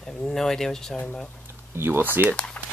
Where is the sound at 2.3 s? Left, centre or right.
Left.